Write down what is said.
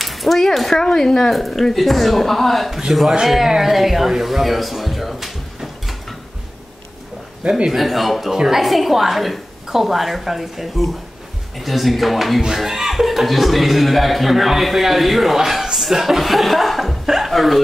Well, yeah, probably not right there. It's so hot. You should wash your hands There you go. before you rub it. Give us my job. That may be That helped a lot. I think water. Cold water probably is good. Ooh. It doesn't go anywhere. It just stays in the back of your mouth. Anything out of you in a while. Stop. I really.